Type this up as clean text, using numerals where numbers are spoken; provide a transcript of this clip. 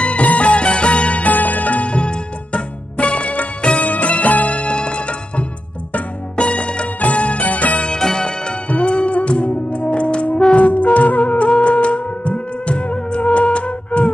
(no speech)